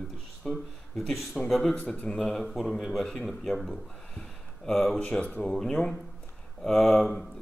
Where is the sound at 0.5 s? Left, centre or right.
Centre.